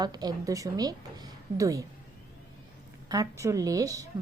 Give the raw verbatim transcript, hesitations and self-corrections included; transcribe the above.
এক দশমিক দুই। আটচল্লিশ।